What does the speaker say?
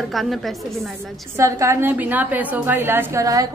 सरकार ने पैसे बिना इलाज सरकार ने बिना पैसों का इलाज करा है।